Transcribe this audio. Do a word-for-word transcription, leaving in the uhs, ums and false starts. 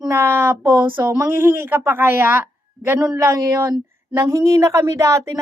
na poso, manghihingi ka pa kaya? Ganun lang yon. Nanghingi na kami dati.